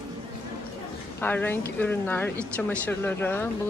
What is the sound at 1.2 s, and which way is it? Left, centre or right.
A woman's voice, centre.